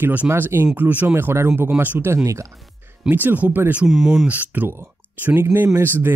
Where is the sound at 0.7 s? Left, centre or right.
Right.